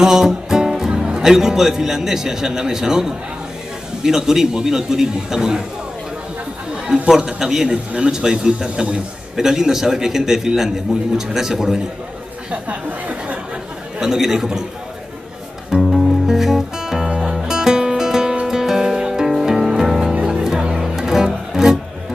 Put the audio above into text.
No. Hay un grupo de finlandeses allá en la mesa, ¿no? Vino turismo, está muy bien. No importa, está bien, es una noche para disfrutar, está muy bien. Pero es lindo saber que hay gente de Finlandia. Muchas gracias por venir. Cuando quiera, hijo, perdón.